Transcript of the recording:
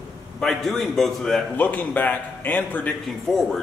By doing both of that, looking back and predicting forward,